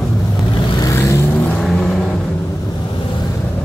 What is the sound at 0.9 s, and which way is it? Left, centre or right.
Vehicle, left.